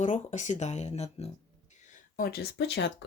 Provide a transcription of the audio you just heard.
Горох осідає на дно. Отже, спочатку